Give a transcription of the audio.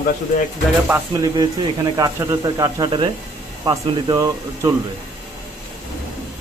আমরা শুধু এক জায়গায় 5 মিলি পেয়েছি, এখানে কাঠ শাটার, কাঠ শাটারে 5 মিলিতেও চলবে।